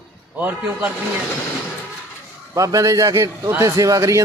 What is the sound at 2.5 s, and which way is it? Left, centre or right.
A man's voice, right.